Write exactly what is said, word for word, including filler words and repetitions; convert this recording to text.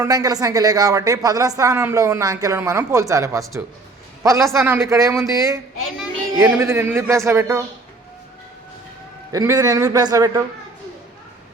రెండు అంకెల సంఖ్యలే కాబట్టి పదుల స్థానంలో ఉన్న అంకెలను మనం పోల్చాలి ఫస్ట్. పదుల స్థానంలో ఇక్కడ ఏముంది? ఎనిమిది. ఎనిమిది ప్లేస్లో పెట్టు. ఎనిమిదిని ఎనిమిది ప్లేస్లో పెట్టు.